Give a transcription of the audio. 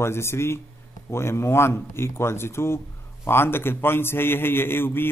3 و M1 equals 2، وعندك ال points هي هي A و B.